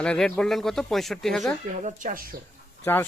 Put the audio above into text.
তাহলে রেট বললেন কত? 65,000 65,400।